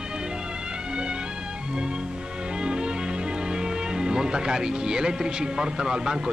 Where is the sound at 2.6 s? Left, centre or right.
Right.